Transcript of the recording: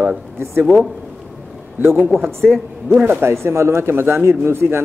जिससे वो लोगों को हक से दूर हटाता है। इससे मालूम है कि मज़ामीर म्यूजिक गाना।